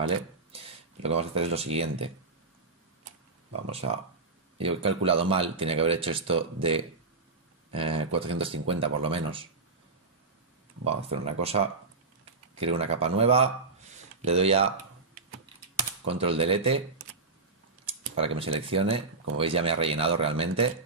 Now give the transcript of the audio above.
¿Vale? Lo que vamos a hacer es lo siguiente. Vamos a... Yo he calculado mal, tenía que haber hecho esto de 450 por lo menos. Vamos a hacer una cosa. Creo una capa nueva. Le doy a Control Delete para que me seleccione. Como veis, ya me ha rellenado realmente.